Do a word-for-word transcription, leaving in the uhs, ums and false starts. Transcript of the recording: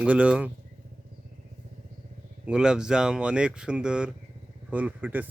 গুলো গোলাপজাম অনেক সুন্দর ফুল ফুটেছে।